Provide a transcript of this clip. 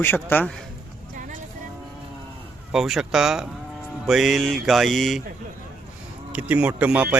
पाहू शकता बैल गाई किती मोठं माप आहे.